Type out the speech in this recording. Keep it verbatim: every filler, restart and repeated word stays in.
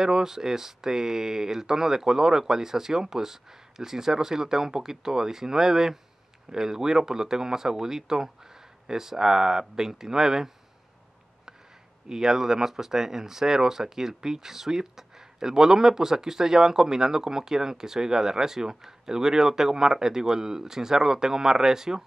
Este, el tono de color o ecualización, pues el cencerro sí lo tengo un poquito a diecinueve, el güiro pues lo tengo más agudito, es a veintinueve, y ya lo demás pues está en ceros. Aquí el pitch, swift, el volumen, pues aquí ustedes ya van combinando como quieran que se oiga de recio. El güiro yo lo tengo más, eh, digo, el cencerro lo tengo más recio.